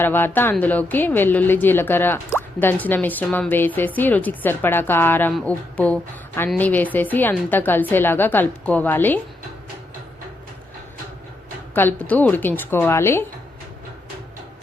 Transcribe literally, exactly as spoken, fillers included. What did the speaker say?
తర్వాత అందులోకి వెల్లుల్లి, జీలకర్ర దంచిన మిశ్రమం వేసేసి, రుచికి సరిపడా కారం, ఉప్పు అన్నీ వేసేసి అంతా కలిసేలాగా కలుపుకోవాలి. కలుపుతూ ఉడికించుకోవాలి.